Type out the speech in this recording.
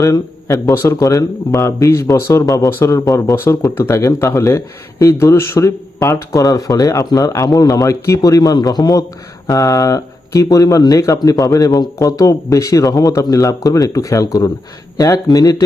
এক বছর করেন বা 20 বছর বা বছরের পর বছর করতে থাকেন, তাহলে এই দরুদ শরীফ পাঠ করার ফলে আপনার আমল নামায় কি পরিমাণ রহমত, কি পরিমাণ নেক আপনি পাবেন এবং কত বেশি রহমত আপনি লাভ করবেন একটু খেয়াল করুন। 1 মিনিটে।